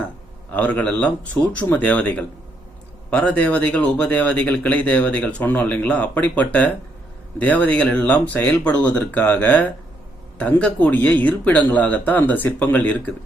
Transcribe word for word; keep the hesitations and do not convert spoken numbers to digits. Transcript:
அவர்களெல்லாம் சூட்சும தேவதைகள். பரதேவதைகள், உபதேவதைகள், கிளை தேவதைகள் சொன்னோம் இல்லைங்களா? அப்படிப்பட்ட தேவதைகள் எல்லாம் செயல்படுவதற்காக தங்கக்கூடிய இருப்பிடங்களாகத்தான் அந்த சிற்பங்கள் இருக்குது.